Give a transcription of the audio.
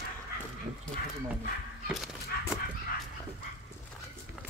엄청 하지만.